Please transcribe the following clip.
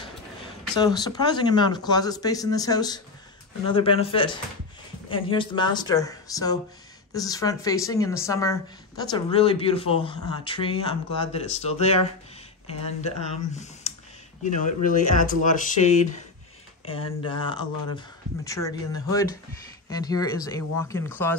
So surprising amount of closet space in this house, another benefit. And here's the master. So this is front facing in the summer. That's a really beautiful tree. I'm glad that it's still there. And, you know, it really adds a lot of shade and a lot of maturity in the hood. And here is a walk-in closet.